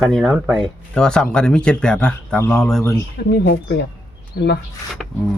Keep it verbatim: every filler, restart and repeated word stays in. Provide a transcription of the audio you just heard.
กันนี่แล้วมันไป แต่ว่าซ้ำกันนี่มีเจ็ดแปดนะตามรอเลยเบิ่ง มันมีหกแปดเห็นบ่ อืม